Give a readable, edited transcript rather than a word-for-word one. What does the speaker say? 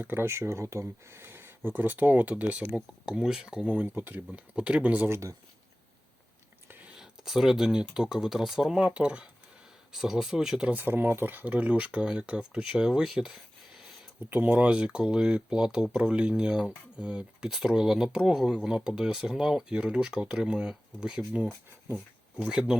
Краще його там використовувати десь або комусь, кому він потрібен. Потрібен завжди. Всередині токовий трансформатор, согласуючий трансформатор, релюшка, яка включає вихід. У тому разі, коли плата управління підстроїла напругу, вона подає сигнал, і релюшка отримує вихідну, ну, у вихідному.